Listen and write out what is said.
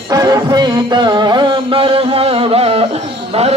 ফিদা মারহাবা।